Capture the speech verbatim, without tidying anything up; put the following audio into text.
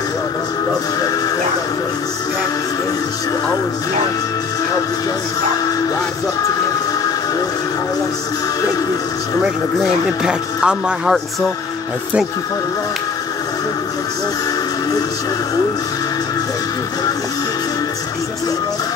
We all know love each other, care about each other, Pakistan will always be there, help each other, rise up together, build our life. Thank you for making a grand impact on my heart and soul. I thank you for the love. I thank you for the growth. I thank you for the belief. Thank you for the because that's what love.